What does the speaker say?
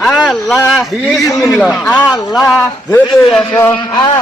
আল্লাহ। বিসমিল্লাহ। আল্লাহ। দে দে আশা।